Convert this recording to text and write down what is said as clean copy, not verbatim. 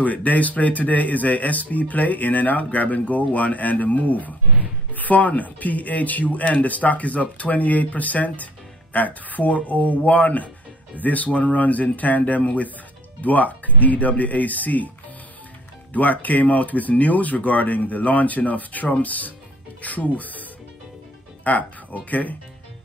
Dave's play today is a SP play, in and out, grab and go, one and a move. Fun, PHUN, the stock is up 28% at 401. This one runs in tandem with DWAC, DWAC. DWAC came out with news regarding the launching of Trump's Truth app, okay?